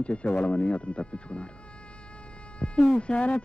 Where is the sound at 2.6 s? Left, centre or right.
Left.